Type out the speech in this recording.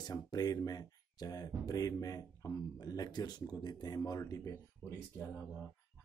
हम प्रेयर में, चाहे प्रेयर में हम लेक्चर्स उनको देते हैं मॉरलिटी पे, और इसके अलावा।